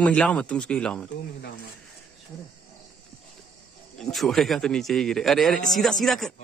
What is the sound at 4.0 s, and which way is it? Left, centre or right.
Speech, centre.